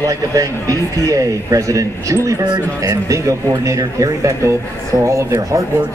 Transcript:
I'd like to thank BPA President Julie Berg and Bingo Coordinator Carrie Bechtel for all of their hard work.